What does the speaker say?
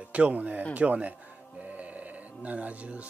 今日もね、今日はね、70